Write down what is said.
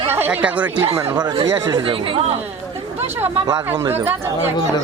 একটা করে ক্লিক মারেন, পরে ইয়া শেষ হয়ে যাবো, ক্লাস বন্ধ হয়ে যাবো।